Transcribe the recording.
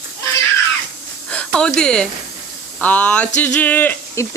어디? 아, 찌지. 입.